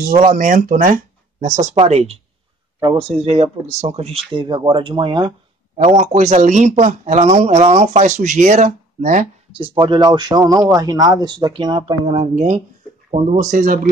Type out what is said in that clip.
Isolamento, né? Nessas paredes. Para vocês verem a produção que a gente teve agora de manhã. É uma coisa limpa, ela não faz sujeira, né? Vocês podem olhar o chão, não varre nada, isso daqui não é para enganar ninguém. Quando vocês abrirem